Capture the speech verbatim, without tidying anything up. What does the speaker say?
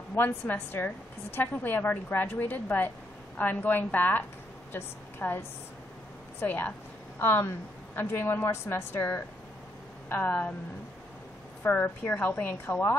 One semester, because technically I've already graduated, but I'm going back just because, so yeah. Um, I'm doing one more semester um, for peer helping and co-op.